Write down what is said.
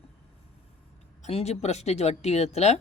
5% வட்டி வீதத்தில்.